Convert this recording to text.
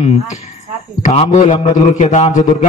తాంబూలం ప్రతిగృహ్యతాం చ దుర్గా.